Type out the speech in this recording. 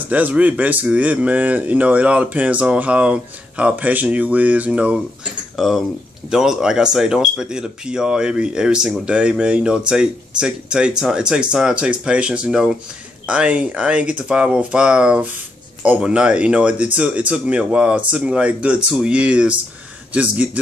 That's really basically it, man. You know, it all depends on how patient you is. You know, don't, like I say, don't expect to hit a PR every single day, man. You know, take time. It takes time, it takes patience. You know, I ain't get to 505 overnight. You know, it took me a while. It took me like a good 2 years just